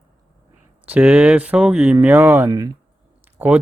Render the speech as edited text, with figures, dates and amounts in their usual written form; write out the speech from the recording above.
제 속이면.